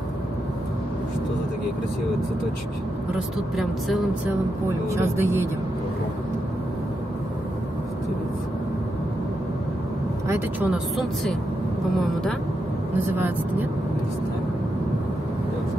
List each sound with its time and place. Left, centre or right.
3.5 s speech: centre
10.2 s speech: centre